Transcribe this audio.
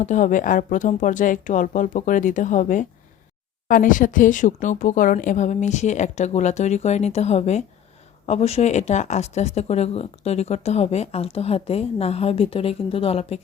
হতে হবে। আর প্রথম পর্যায়ে একটু অল্প অল্প করে দিতে হবে। পানির সাথে শুকনো উপকরণ এভাবে মিশিয়ে একটা গোলা তৈরি করে নিতে হবে। অবশ্যই এটা আস্তে আস্তে করে তৈরি করতে হবে, আলতো হাতে, না হয় ভিতরে কিন্তু দলা পেকে।